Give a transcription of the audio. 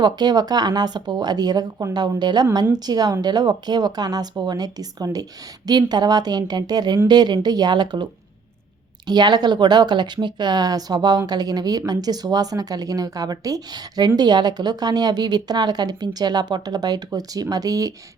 ఒకే ఒక అనాస పువ్వు, అది ఇరగకుండా ఉండేలా మంచిగా ఉండేలా ఒకే ఒక అనాస పువ్వు అనేది తీసుకోండి. దీని తర్వాత ఏంటంటే రెండే రెండు యాలకులు. యాలకులు కూడా ఒక లక్ష్మీ స్వభావం కలిగినవి, మంచి సువాసన కలిగినవి కాబట్టి 2 యాలకులు. కానీ అవి విత్తనాలు కనిపించేలా పొట్టలు బయటకు వచ్చి మరీ.